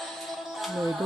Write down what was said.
Loi.